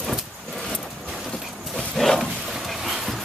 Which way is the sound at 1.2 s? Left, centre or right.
Centre.